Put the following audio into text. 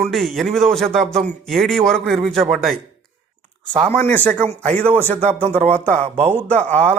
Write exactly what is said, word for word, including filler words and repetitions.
నుండి ఎనిమిదవ శతాబ్దం ఏడీ వరకు నిర్మించబడ్డాయి. సామాన్య శకం ఐదవ శతాబ్దం తర్వాత బౌద్ధ ఆలయ.